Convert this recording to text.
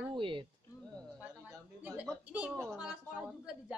Duit. Ini ibu kepala sekolah juga di.